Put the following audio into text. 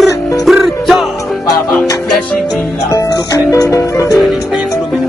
Baba, flèche b'i la, flo filɛ nin ye, flo filɛ nin ye, a ye flo minɛ.